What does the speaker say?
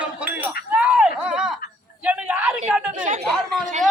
என்னை யாரு கேட்டது? யார்?